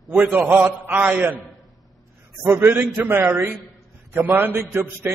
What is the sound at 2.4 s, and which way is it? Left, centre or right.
A man's voice, right.